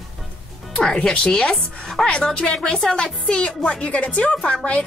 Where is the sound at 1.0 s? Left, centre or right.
Left.